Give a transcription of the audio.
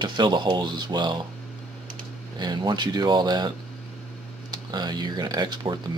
To fill the holes as well. And once you do all that, you're going to export the